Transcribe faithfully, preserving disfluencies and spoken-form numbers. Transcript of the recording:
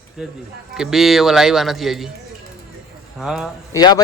કે બે ઓલા આવ્યા નથી હજી. હા. યા.